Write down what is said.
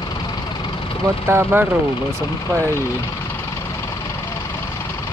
Kota Baru baru sampai.